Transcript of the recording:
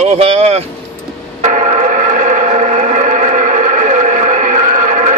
Aloha.